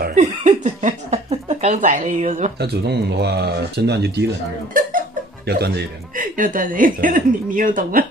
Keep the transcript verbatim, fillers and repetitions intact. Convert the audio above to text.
对，刚宰了一个是吧？他主动的话，身段就低了，要端着一点。要端着一点，你你又懂了。